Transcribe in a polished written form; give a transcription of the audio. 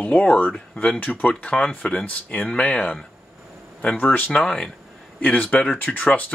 Lord than to put confidence in man. And verse 9, it is better to trust